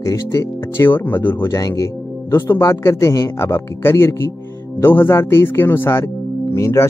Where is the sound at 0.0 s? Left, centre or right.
Left.